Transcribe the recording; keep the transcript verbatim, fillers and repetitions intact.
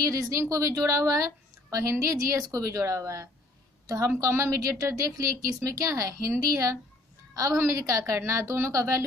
Reasoning को भी जोड़ा हुआ है और हिंदी जीएस को भी जोड़ा हुआ है। तो हम कॉमन मीडिएटर देख लिए कि इसमें क्या है, हिंदी है। अब हमें क्या करना है, दोनों का वैल्यू।